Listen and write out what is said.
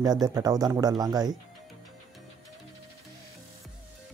දැන් පැටව් දාන ගොඩක් ළඟයි.